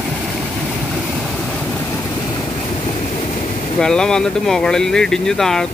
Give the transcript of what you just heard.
വെള്ളം വന്നിട്ട് മുകളിൽ നിന്ന് ഇടിഞ്ഞ്.